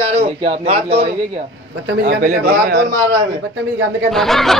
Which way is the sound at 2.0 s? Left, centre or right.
Right.